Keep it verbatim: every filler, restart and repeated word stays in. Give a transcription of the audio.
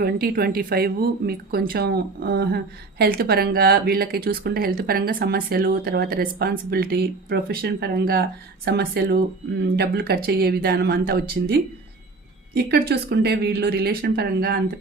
Twenty twenty five మీకు కొంచెం health పరంగా, వీళ్ళకి చూసుకుంటే హెల్త్ పరంగా సమస్యలు, తర్వాత రెస్పాన్సిబిలిటీ, ప్రొఫెషన్ పరంగా సమస్యలు, డబ్బులు ఖర్చు అయ్యే విధానం అంతా వచ్చింది. ఇక్కడ చూసుకుంటే వీళ్ళు రిలేషన్ పరంగా అంత.